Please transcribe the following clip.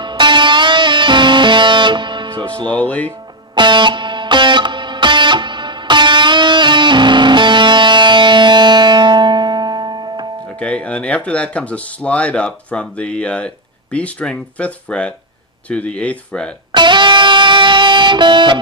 So slowly. Okay, and then after that comes a slide up from the B string 5th fret to the 8th fret. Come